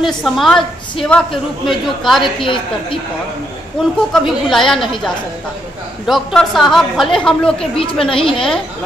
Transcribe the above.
समाज सेवा के रूप में जो कार्य किए इस धरती पर, उनको कभी भुलाया नहीं जा सकता। डॉक्टर साहब भले हम लोग के बीच में नहीं हैं,